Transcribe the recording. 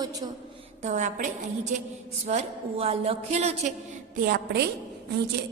છો. તો હવે આપણે અહીં જે સ્વર ઉ આ લખેલો છે તે આપણે અહીં જે